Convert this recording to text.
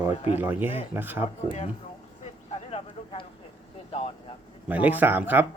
ร้อยปีร้อยแยกนะครับผม อันนี้เราเป็นลูกชายลุงสิทธิ์ ชื่อจอนครับ หมายเลข 3 ครับ